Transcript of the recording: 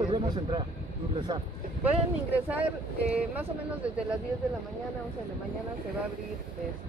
Podemos entrar, ingresar. Pueden ingresar más o menos desde las 10 de la mañana, 11 de la mañana se va a abrir.